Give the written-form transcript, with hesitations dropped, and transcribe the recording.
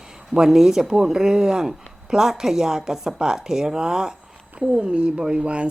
วันนี้จะพูดเรื่องพระขยากัสสปะเถระ ผู้มีบริวาร